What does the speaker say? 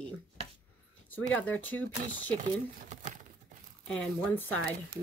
So we got their two-piece chicken and one side.